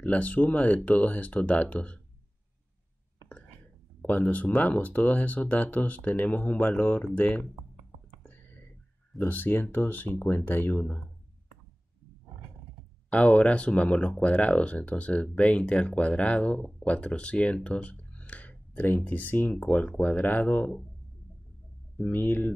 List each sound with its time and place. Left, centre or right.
0.0 s speech: left
4.0 s speech: left
8.2 s whispering: left
9.2 s speech: left
13.1 s speech: left
22.0 s speech: left